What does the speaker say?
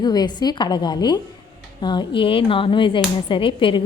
వేసి కడగాలి. ఏ non veg అయినా సరే పెరుగు.